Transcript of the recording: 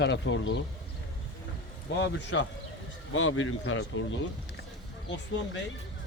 İmparatorluğu, Babür Şah, Babür İmparatorluğu, Osman Bey.